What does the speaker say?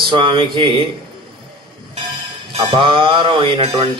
స్వామికి అపారమైనటువంటి